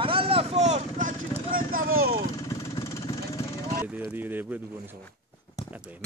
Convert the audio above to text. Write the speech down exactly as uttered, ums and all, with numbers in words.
Alla forza, trenta volte! Devi vedere pure tu con i soldi. Vabbè.